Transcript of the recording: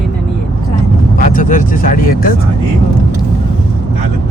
5000ची साडी एकच. साडी घालत.